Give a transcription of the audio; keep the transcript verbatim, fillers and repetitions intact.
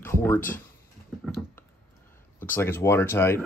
Port. Looks like it's watertight.